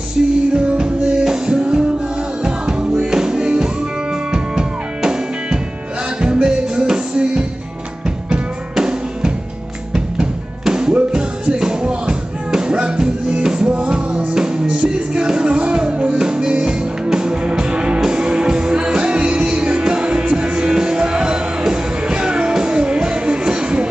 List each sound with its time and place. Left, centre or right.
0.2 s music: right
10.7 s music: centre